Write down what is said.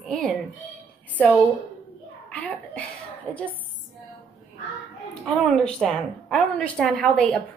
In. So I don't understand. I don't understand how they